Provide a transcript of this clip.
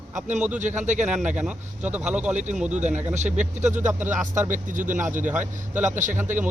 আপনি মধু যেখান থেকে নেন না কেন, যত ভালো কোয়ালিটির মধু দেন না কেন, সেই ব্যক্তিটা যদি আপনার আস্থার ব্যক্তি যদি না যদি হয়, তাহলে আপনি সেখান থেকে।